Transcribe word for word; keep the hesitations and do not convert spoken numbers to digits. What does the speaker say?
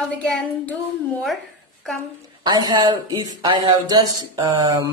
We can do more. Come. I have, if I have just um,